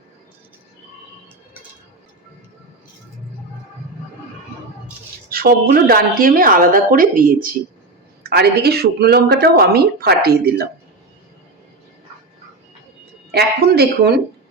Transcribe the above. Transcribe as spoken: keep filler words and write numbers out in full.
সবগুলো ডান্টি আমি আলাদা করে দিয়েছি। আর এদিকে শুকনো লঙ্কাটাও আমি ফাটিয়ে দিলাম। এখন দেখুন।